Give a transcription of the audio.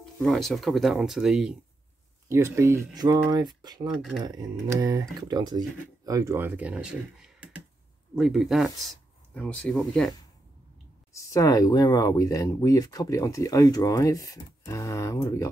Right, so I've copied that onto the USB drive, plug that in there, copied it onto the O drive again actually. Reboot that, and we'll see what we get. So where are we then? We have copied it onto the O drive. What have we got?